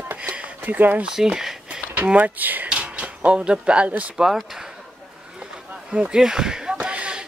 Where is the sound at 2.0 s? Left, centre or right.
Right.